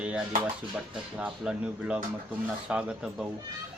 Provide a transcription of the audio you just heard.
आदिवासी बट्टकला आपला new blog मग तुम्हाला स्वागत भाऊ.